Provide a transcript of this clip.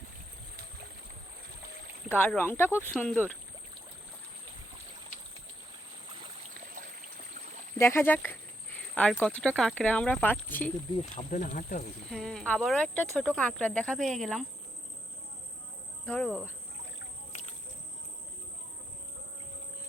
গার রংটা খুব সুন্দর। দেখা যাক আর কতটা কাঁকড়া আমরা পাচ্ছি। দিয়ে সাবধানে হাঁটতে হবে। হ্যাঁ, আবারও একটা ছোট কাঁকড়ার দেখা পেয়ে গেলাম। ধরো বাবা।